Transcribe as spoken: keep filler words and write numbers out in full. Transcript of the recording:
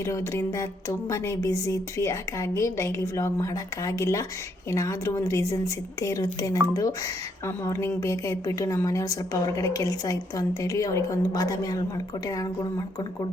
ಇರೋದ್ರಿಂದ ತುಂಬಾ ಬ್ಯುಸಿ ಇದ್ವಿ. ಹಾಗಾಗಿ ಡೈಲಿ ವ್ಲಾಗ್ ಮಾಡೋಕ್ಕಾಗಿಲ್ಲ. ಏನಾದರೂ ಒಂದು ರೀಸನ್ಸ್ ಇದ್ದೇ ಇರುತ್ತೆ ನಂದು. ಮಾರ್ನಿಂಗ್ ಬೇಗ ಎದ್ಬಿಟ್ಟು ನಮ್ಮ ಮನೆಯವ್ರು ಸ್ವಲ್ಪ ಹೊರಗಡೆ ಕೆಲಸ ಇತ್ತು ಅಂತೇಳಿ ಅವರಿಗೆ ಒಂದು ಬಾದಾಮಿ ಹಾಲು ಮಾಡಿಕೊಟ್ಟೆ. ನಾನು ಕೂಡ ಮಾಡ್ಕೊಂಡು.